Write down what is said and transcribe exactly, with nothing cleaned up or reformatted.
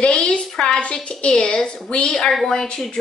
Today's project is we are going to